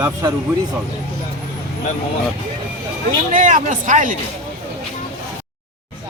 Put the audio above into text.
ব্যবসার উপরই চলে। এমনি আপনার ছাই নেবে।